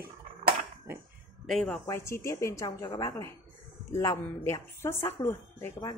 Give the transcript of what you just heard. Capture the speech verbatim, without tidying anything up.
Đấy. Đây vào quay chi tiết bên trong cho các bác này. Lòng đẹp xuất sắc luôn. Đây các bác.